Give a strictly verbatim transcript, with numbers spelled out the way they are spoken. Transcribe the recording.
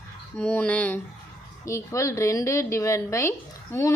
மூணு ஈக்குவல் ரெண்டு divide by மூணு.